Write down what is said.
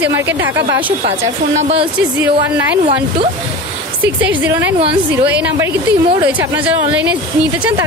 Market, Dhaka 1205। আর phone number হচ্ছে 01912680910। এই নাম্বারে কিন্তু ইমো রয়েছে। আপনারা যারা অনলাইনে নিতে চান তারা।